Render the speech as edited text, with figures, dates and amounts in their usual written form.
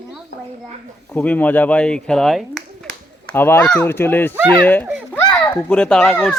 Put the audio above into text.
খুবই মজা পায় এই খেলায়। আবার চোর চলে এসছে, কুকুরে তাড়া করছে।